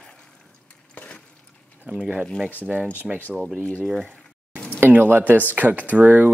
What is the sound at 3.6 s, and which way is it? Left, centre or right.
Speech, left.